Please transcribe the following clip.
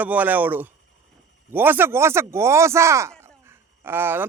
పోలేవాడు. గోస గోస గోస.